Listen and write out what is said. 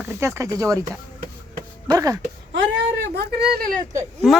भाकरी त्याच खायच्या ज्वारीच्या, बरं का? अरे अरे, भाकरी आलेल्या आहेत का? मग.